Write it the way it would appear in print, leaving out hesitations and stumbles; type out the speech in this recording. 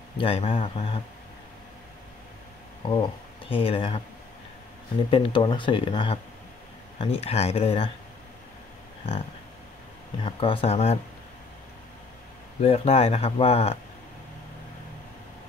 ใหญ่มากนะครับ โอ้ เท่เลยนะครับ อันนี้เป็นตัวหนังสือนะครับ อันนี้หายไปเลยนะ นี่ครับ ก็สามารถเลือกได้นะครับว่า